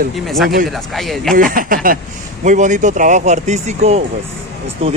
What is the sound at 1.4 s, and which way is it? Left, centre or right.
Speech, right.